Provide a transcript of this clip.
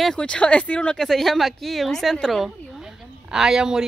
He escuchado decir uno que se llama aquí en un centro. Ah, ya murió.